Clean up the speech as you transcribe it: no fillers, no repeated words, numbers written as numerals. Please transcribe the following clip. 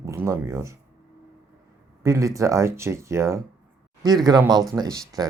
Bulunamıyor. 1 litre ayçiçek yağı 1 gram altına eşitlendi.